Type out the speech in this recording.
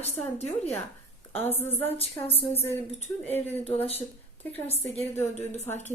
Einstein diyor ya, ağzınızdan çıkan sözlerin bütün evreni dolaşıp tekrar size geri döndüğünü fark.